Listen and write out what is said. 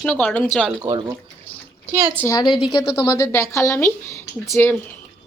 গরম জল করব, ঠিক আছে। আর এদিকে তো তোমাদের দেখালামই যে।